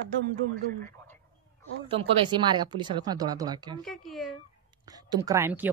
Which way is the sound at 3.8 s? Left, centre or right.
Centre.